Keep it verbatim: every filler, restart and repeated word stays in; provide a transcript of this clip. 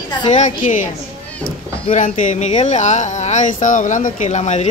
Sea que durante Miguel ha, ha estado hablando que la madrina.